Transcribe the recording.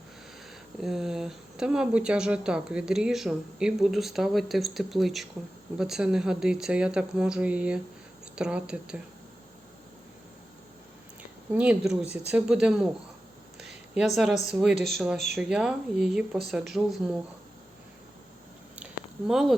Та, мабуть, аж отак відріжу і буду ставити в тепличку, бо це не годиться, я так можу її втратити. Ні, друзі, це буде мох. Я зараз вирішила, що я її посаджу в мох. Мало.